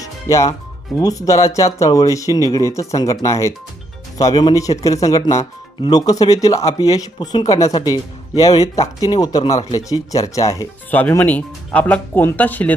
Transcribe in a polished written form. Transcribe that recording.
या ऊस दराच्या चळवळीशी निगडीत संघटना आहेत. स्वाभिमानी शेतकरी संघटना लोकसभेतील अपयश पुसून काढण्यासाठी यावेळी ताकदीने उतरणार असल्याची चर्चा आहे. स्वाभिमानी आपला कोणता शिलेदार?